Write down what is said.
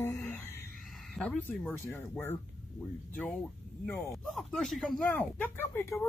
Have you seen Mercy anywhere? We don't know. Look, there she comes out. Yep,